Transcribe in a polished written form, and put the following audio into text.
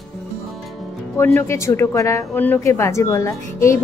অন্যকে ছোট করা, অন্যকে বাজে বলা, এই।